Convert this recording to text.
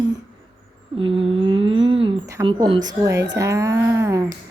ทำผมสวยจ้า